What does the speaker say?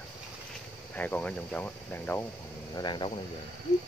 Hai con ở trong trỏng đang đấu, nó đang đấu nãy giờ.